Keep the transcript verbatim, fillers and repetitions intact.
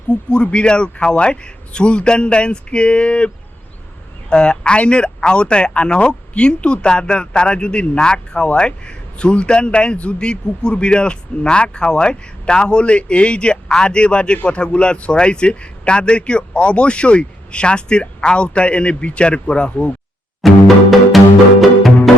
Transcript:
কুকুর বিড়াল খাওয়ায় সুলতান ডাইন্সকে আহ, আইনের আওতায় আনা হোক। কিন্তু তাদের তারা যদি না খাওয়ায়, সুলতান ডাইন্স যদি কুকুর বিড়াল না খাওয়ায়, তাহলে এই যে আজে বাজে কথাগুলা ছড়াইছে তাদেরকে অবশ্যই শাস্তির আওতায় এনে বিচার করা হোক।